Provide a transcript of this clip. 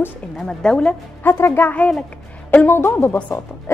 إنما الدولة هترجعها لك. الموضوع ببساطة.